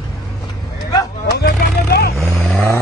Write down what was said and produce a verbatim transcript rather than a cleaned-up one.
Go, go, go, go, go!